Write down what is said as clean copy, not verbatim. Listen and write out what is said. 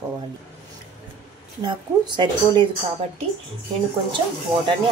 నాకు సరిపోలేదు కాబట్టి నేను కొంచెం వాటర్ని.